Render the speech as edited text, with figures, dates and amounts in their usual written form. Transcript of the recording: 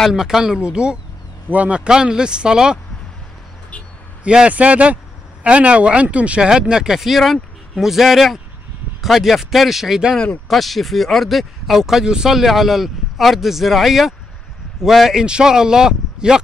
المكان للوضوء ومكان للصلاة. يا سادة، أنا وأنتم شاهدنا كثيرا مزارع قد يفترش عيدان القش في أرضه أو قد يصلي على الأرض الزراعية، وإن شاء الله.